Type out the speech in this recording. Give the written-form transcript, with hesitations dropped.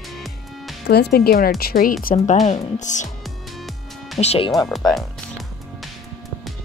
Glenn's been giving her treats and bones. Let me show you one of her bones.